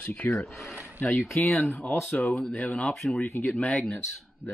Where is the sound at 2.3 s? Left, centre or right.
Centre.